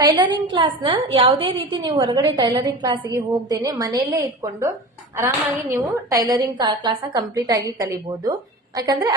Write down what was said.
Tailoring ಕ್ಲಾಸ್ನ ಯಾವುದೇ ರೀತಿ ನೀವು ಹೊರಗಡೆ ಟೈಲರಿಂಗ್ ಕ್ಲಾಸಿಗೆ ಹೋಗ್ದೇನೆ ಮನೆಯಲ್ಲೇ ಇಟ್ಕೊಂಡು ಆರಾಮಾಗಿ ನೀವು ಟೈಲರಿಂಗ್ ಕ್ಲಾಸ್ನ ಕಂಪ್ಲೀಟ್ ಆಗಿ ಕಲಿಬಹುದು. ಯಾಕಂದ್ರೆ.